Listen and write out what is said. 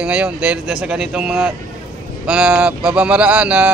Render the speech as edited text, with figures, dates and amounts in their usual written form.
Ngayon dahil sa ganitong mga pamamaraan na.